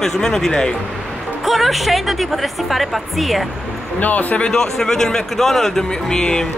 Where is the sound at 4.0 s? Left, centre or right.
Left.